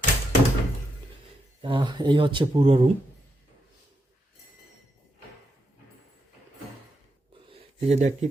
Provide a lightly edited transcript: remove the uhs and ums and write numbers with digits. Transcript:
এই হচ্ছে পুরো রুম। এই যে দেখতে।